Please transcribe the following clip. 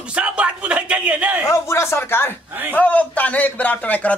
सब बात बुझै चलिए ने। ओ बुढ़ा सरकार ओ ताने एक बेर ट्राई कर।